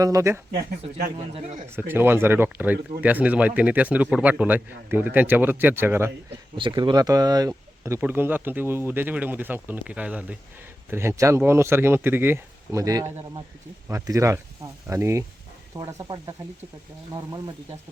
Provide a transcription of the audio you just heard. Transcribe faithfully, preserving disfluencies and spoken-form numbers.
नाव द्या. सचिन वंजारे डॉक्टर आहेत, त्यासनीच माहिती, त्यांनी त्यासनी रिपोर्ट पाठवला आहे. ते म्हणजे त्यांच्यावरच चर्चा करा. मग शक्यतो करून आता रिपोर्ट घेऊन जातो, ते उ- उद्याच्या व्हिडिओमध्ये सांगतो नक्की काय झालं. तर ह्यांच्या अनुभवानुसार हे म्हणते की म्हणजे जरा मातीची मातीची राळ हा. आणि थोडासा पडदा खाली चिकटला, नॉर्मल मध्ये जास्त.